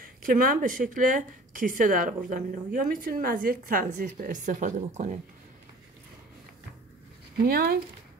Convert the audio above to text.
که من به شکل کیسه در آوردم اینو، یا می‌تونیم از یک تنظیف استفاده بکنیم. میایم.